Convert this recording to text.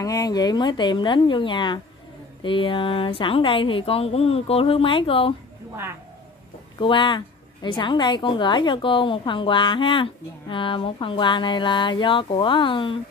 Nghe vậy mới tìm đến vô nhà. Thì sẵn đây thì con cũng, cô thứ mấy cô? Thứ ba. Cô ba. Thì sẵn đây con gửi cho cô một phần quà ha. Một phần quà này là do của.